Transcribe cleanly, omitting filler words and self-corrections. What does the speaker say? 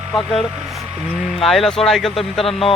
पकड. आईला सोडाय गेलो मित्रांनो.